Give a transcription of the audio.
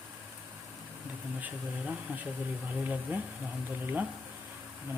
দেখুন দর্শক ভাইয়েরা, আশা করি ভালোই লাগবে আলহামদুলিল্লাহ।